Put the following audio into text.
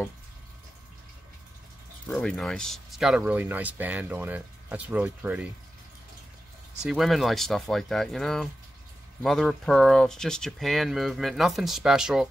It's really nice. It's got a really nice band on it. That's really pretty. See, women like stuff like that, you know? Mother of pearl. It's just Japan movement. Nothing special.